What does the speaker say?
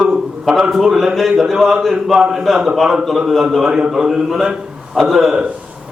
கடல் சூழ் இலங்கை கஜவாகு என்பான் என்ற அந்த பாடல் தொடங்குது, அந்த வரிகள் தொடங்குகின்றன. அந்த